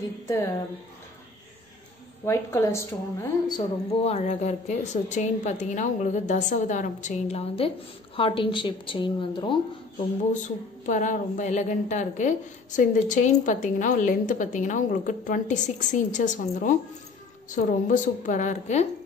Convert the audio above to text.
With white colour stone. So ரொம்பவும் அழகாக இருக்குது. ஸோ செயின் பார்த்தீங்கன்னா உங்களுக்கு தசவதாரம் செயினில் வந்து hearting shape chain வந்துடும். ரொம்ப சூப்பராக ரொம்ப எலகண்ட்டாக இருக்குது. ஸோ இந்த செயின் பார்த்தீங்கன்னா லென்த்து பார்த்தீங்கன்னா உங்களுக்கு 26 இன்ச்சஸ் வந்துடும். ஸோ ரொம்ப சூப்பராக இருக்குது.